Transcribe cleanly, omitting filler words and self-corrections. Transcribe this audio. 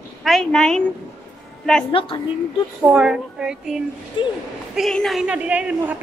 Ay, 9 plus Wala, kanindot. 4, 13. Ay, ina, ina, di na mo.